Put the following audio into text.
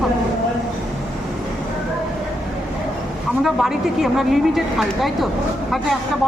আমরা বাড়িতে কি আমরা লিমিটেড খাই, তাই তো? হয়তো একটা।